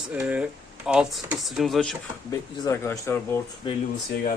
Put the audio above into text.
Alt ısıtıcımızı açıp bekleyeceğiz arkadaşlar. Board belli bir ısıya geldi.